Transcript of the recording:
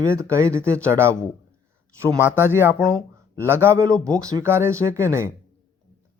નિવેદ કઈ રીતે ચડાવવું? શું માતાજી આપણો લગાવેલો ભોગ સ્વીકારે છે કે નહીં?